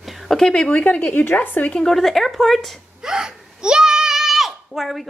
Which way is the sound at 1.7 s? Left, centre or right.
Centre.